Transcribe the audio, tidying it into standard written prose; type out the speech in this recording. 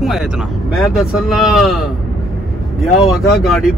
क्यों आया इतना? मैं दरअसल ना गया हुआ था गाड़ी।